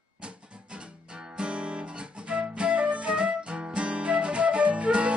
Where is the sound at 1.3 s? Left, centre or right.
Right.